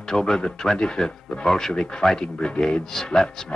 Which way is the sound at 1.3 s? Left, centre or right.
Centre.